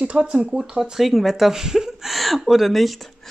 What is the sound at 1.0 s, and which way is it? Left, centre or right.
Speech, centre.